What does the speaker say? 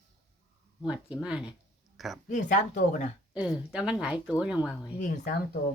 งวดสิมาเนี่ย ครับ วิ่งสามตัวพุ่นน่ะ เออ แต่มันหลายตัวยังว่าไว้ วิ่งสามตัว